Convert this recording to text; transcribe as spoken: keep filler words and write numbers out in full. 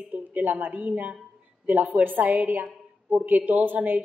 De la Marina, de la Fuerza Aérea, porque todos han hecho.